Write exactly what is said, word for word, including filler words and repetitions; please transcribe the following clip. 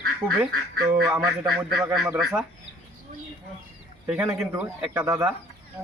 পূবে, তো আমার যেটা মধ্যবাগান মাদ্রাসা, সেখানে কিন্তু একটা দাদা।